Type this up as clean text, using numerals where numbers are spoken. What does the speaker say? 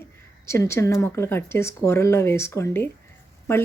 చిన్న చిన్న ముక్కలు కట్ చేసి కూరల్లో వేసుకోండి. మళ్ళీ.